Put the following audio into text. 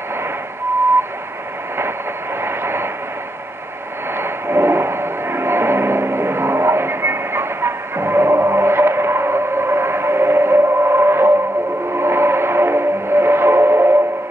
(no speech)